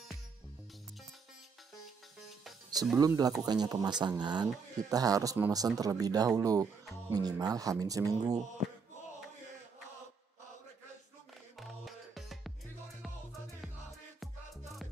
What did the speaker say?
Sebelum dilakukannya pemasangan, kita harus memesan terlebih dahulu, minimal H- seminggu.